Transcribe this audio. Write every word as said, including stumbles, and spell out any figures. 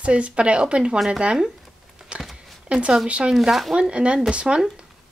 But I opened one of them. And so I'll be showing that one and then this one.